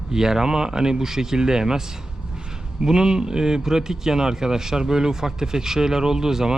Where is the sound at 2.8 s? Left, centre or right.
Right.